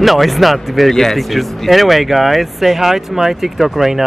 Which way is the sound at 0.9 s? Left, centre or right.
Centre.